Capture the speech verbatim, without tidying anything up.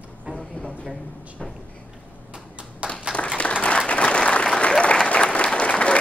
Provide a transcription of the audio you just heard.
I love you both very much.